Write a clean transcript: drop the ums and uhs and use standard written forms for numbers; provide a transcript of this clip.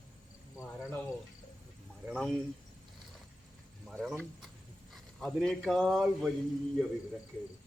മരണമോ? മരണം, മരണം അതിനേക്കാൾ വലിയ വിവരക്കേട്.